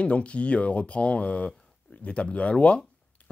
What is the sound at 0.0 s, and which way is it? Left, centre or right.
Speech, left.